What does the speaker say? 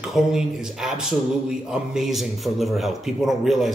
Choline is absolutely amazing for liver health. People don't realize